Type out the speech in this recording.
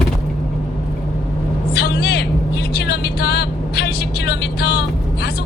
성림 1km 앞 80km 과속.